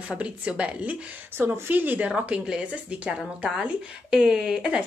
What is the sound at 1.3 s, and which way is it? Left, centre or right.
Speech, right.